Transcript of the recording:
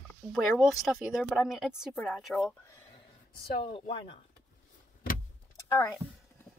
werewolf stuff either, but I mean, it's supernatural, so why not? Alright.